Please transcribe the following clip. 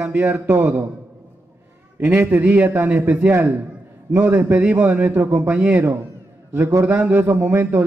Cambiar todo. En este día tan especial, nos despedimos de nuestro compañero, recordando esos momentos.